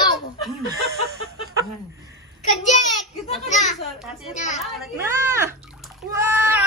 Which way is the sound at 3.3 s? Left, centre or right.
Centre.